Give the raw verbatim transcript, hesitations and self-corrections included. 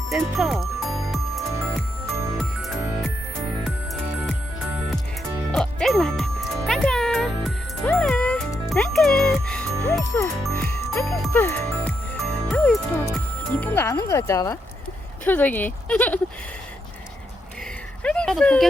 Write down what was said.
센터. 어, 젤리 나왔다. 랑카, 올라, 랑카, 아우 이뻐, 아우 이뻐, 아우 이뻐. 이쁜 거 아는 거 같지 않아? 표정이. 나도 구경.